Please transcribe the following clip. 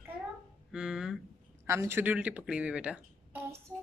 करो। आपने छुरी उल्टी पकड़ी हुई बेटा। ऐसे।